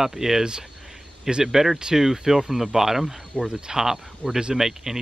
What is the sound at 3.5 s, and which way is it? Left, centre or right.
Cricket, right.